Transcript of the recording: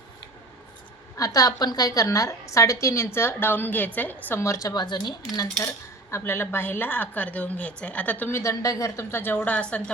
आता आपण काय करणार, 3.5 इंच डाऊन घ्यायचं आहे समोरच्या बाजूनी, नंतर आपल्याला बाहीला आकार देऊन घ्यायचा आहे. आता तुम्ही दंडघेर तुमचा जेवढा असेल.